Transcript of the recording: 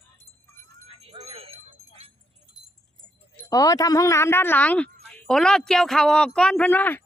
โอ้ทำห้องน้ำด้านหลัง โอ้ลอกเกี่ยวเข่าออกก้อนเพิ่นว่า